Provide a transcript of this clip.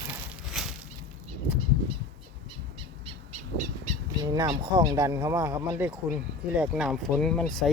นี่น้ำคลองดันเข้ามาครับ มันได้คุณที่แรกน้ำฝนมันใส